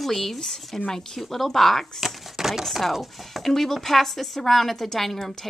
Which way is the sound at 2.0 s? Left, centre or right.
Centre.